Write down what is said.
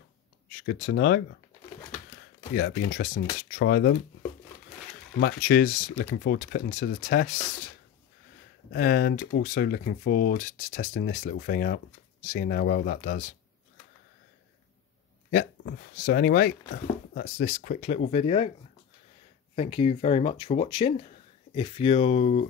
which is good to know. Yeah, it'd be interesting to try them. Matches, looking forward to putting to the test. And also looking forward to testing this little thing out, seeing how well that does. Yeah, so anyway, that's this quick little video. Thank you very much for watching. If you